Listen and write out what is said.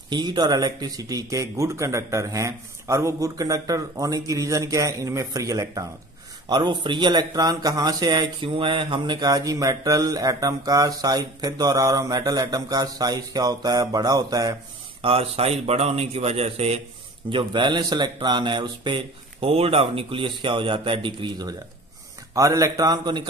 Heat और electricity के good conductor हैं। और वो गुड कंडक्टर होने की रीजन क्या है, इनमें फ्री इलेक्ट्रॉन होता है। और वो फ्री इलेक्ट्रॉन कहां से है, क्यों है? हमने कहा जी मेटल एटम का साइज, फिर दोहरा रहा हूं, मेटल एटम का साइज क्या होता है, बड़ा होता है। और साइज बड़ा होने की वजह से जो वैलेंस इलेक्ट्रॉन है उस पर hold of nucleus क्या हो जाता है, डिक्रीज हो जाता है। और इलेक्ट्रॉन को निकाल।